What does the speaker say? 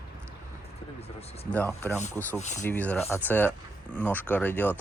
Телевизор. Да, прям кусок телевізора. А це ножка радіатора.